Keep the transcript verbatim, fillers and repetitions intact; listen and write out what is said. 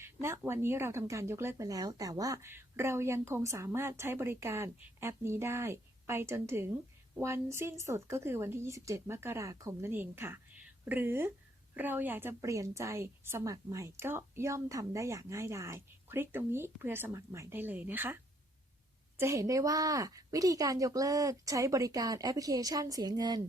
ณ วันนี้เราทำการยกเลิกไปแล้ว แต่ว่าเรายังคงสามารถใช้บริการแอปนี้ได้ ไปจนถึงวันสิ้นสุดก็คือวันที่ ยี่สิบเจ็ด มกราคมนั่นเองค่ะ หรือเราอยากจะเปลี่ยนใจสมัครใหม่ก็ย่อมทำได้อย่างง่ายดาย คลิกตรงนี้เพื่อสมัครใหม่ได้เลยนะคะ จะเห็นได้ว่าวิธีการยกเลิกใช้บริการแอปพลิเคชันเสียเงิน